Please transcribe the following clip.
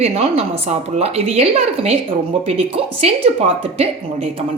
வேணாலும் நம்ம சாப்பிட்லாம். இது எல்லாருக்குமே ரொம்ப பிடிக்கும். செஞ்சு பார்த்துட்டு உங்களுடைய கமெண்ட்.